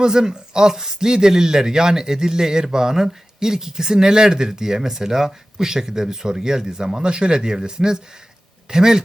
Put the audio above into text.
Asli delilleri yani Edille-i Erbaa'nın ilk ikisi nelerdir diye mesela bu şekilde bir soru geldiği zaman da şöyle diyebilirsiniz. Temel